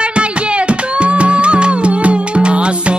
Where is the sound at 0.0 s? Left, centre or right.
Right.